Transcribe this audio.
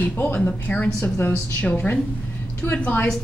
People and the parents of those children to advise.